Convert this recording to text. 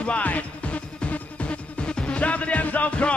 Right. Shout out to the M-Zone crew.